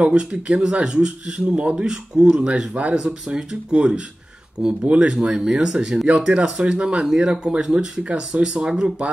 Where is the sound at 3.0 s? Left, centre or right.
Centre.